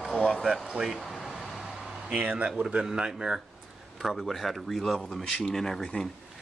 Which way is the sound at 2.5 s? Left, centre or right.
Centre.